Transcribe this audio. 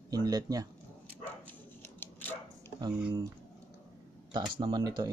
Inlet niya. Ang taas naman nito.